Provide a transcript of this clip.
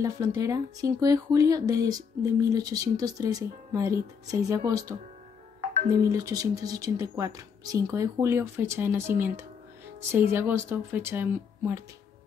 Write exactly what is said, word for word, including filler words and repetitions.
La Frontera, cinco de julio de, de mil ochocientos trece, Madrid, seis de agosto de mil ochocientos ochenta y cuatro, cinco de julio, fecha de nacimiento, seis de agosto, fecha de muerte.